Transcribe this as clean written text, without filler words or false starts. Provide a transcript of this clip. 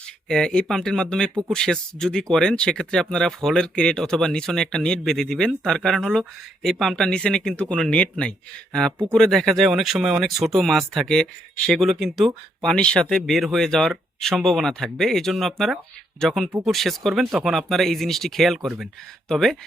এই পাম্পটির মাধ্যমে পুকুর সেচ যদি করেন সেক্ষেত্রে আপনারা ফলের ক্রেট অথবা নিচনে একটা নেট বেঁধে দিবেন। তার কারণ হলো এই পাম্পটার নিচে কিন্তু কোনো নেট নাই। পুকুরে দেখা যায় অনেক সময় অনেক ছোট মাছ থাকে, সেগুলো কিন্তু পানির সাথে বের হয়ে যাওয়ার সম্ভাবনা থাকবে। এই জন্য আপনারা যখন পুকুর সেচ করবেন তখন আপনারা এই জিনিসটি খেয়াল করবেন। তবে